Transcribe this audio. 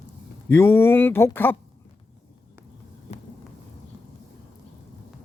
융복합.